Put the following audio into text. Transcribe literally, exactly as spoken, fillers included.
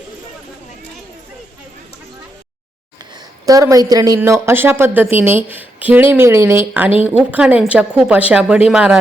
तर मैत्रिणींनो, अशा पद्धतीने खेळीमेळीने आणि उखाण्यांच्या खूप अशा भडीमारा.